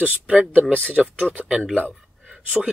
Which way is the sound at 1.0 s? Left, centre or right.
Right.